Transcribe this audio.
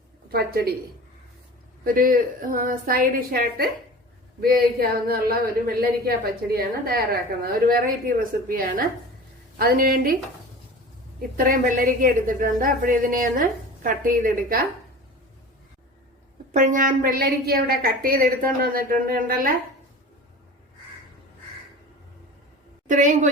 പച്ചടി ഒരു സൈഡ് ഡിഷായിട്ട് ഉപയോഗിക്കാവുന്ന ഒരു വെള്ളരിക്ക പച്ചടിയാണ് തയ്യാറാക്കുന്നത്. ഒരു വെറൈറ്റി റെസിപ്പിയാണ്. അതിനുവേണ്ടി ഇത്രയും വെള്ളരിക്ക എടുത്തിട്ടുണ്ട്. അപ്പോൾ ഇതിനെ ഒന്ന് കട്ട് ചെയ്തെടുക്കാം. അപ്പോൾ ഞാൻ വെള്ളരിക്ക ഇവിടെ കട്ട് ചെയ്തെടുത്തോണ്ട് വന്നിട്ടുണ്ട്, കണ്ടല്ലേ? ഇത്രയും.